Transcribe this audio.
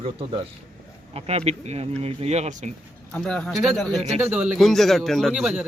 ব্রত দাস। আপনারা ইয়ে করছেন? আমরা টেন্ডার দেওয়ার লাগে। কোন জায়গার টেন্ডার?